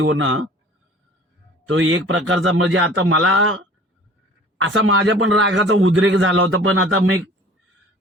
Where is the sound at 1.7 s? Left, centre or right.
Right.